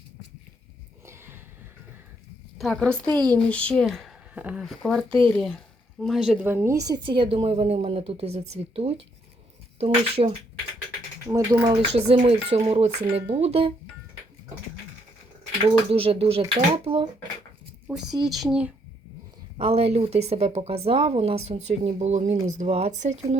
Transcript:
Так, рости їм іще в квартирі майже 2 місяці. Я думаю, вони в мене тут і зацвітуть, тому що ми думали, що зими в цьому році не буде. Було дуже-дуже тепло у січні. Але лютий себе показав. У нас он сьогодні було мінус 20.